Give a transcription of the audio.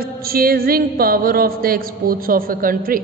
Purchasing power of the exports of a country.